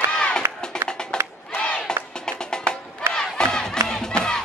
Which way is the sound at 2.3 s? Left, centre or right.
Centre.